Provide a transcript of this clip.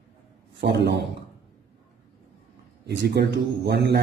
For long is equal to 1 lakh.